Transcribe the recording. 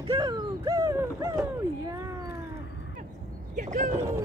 Go, go, go! Yeah! Yeah, go!